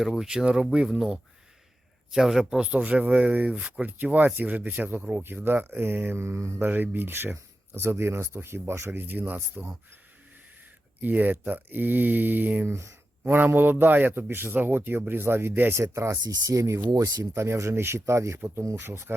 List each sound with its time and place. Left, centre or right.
0.0 s a man's voice: centre; by 6.7 s right
6.7 s a man's voice: right
11.0 s a man's voice: right
16.5 s speech: right
17.3 s a man's voice: right